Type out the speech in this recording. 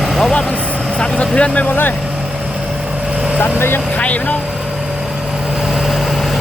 เพราะว่ามันสั่นสะเทือนไปหมดเลย สั่นไปยังไข่พี่น้อง